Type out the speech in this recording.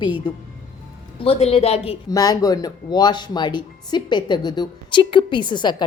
ಇದು. ಮೊದಲನೇದಾಗಿ ಮ್ಯಾಂಗೋವನ್ನು ವಾಶ್ ಮಾಡಿ ಸಿಪ್ಪೆ ತೆಗೆದು ಚಿಕ್ಕ ಪೀಸಸ್.